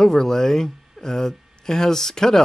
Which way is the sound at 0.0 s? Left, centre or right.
Centre.